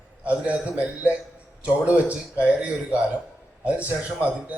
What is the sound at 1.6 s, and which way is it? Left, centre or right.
A man's voice, centre.